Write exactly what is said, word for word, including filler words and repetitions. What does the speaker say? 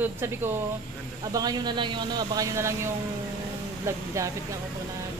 Sabi ko, abangan nyo na lang yung ano, abangan nyo na lang yung vlog ni Japeth ako po na.